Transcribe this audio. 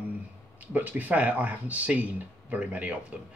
But to be fair, I haven't seen very many of them.